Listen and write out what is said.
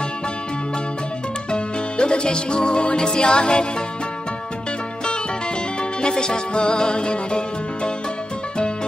دو تا چشمون سیاهت مثل شب‌های منه.